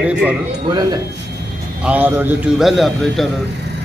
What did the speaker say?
पर और जो ट्यूबवेल ऑपरेटर।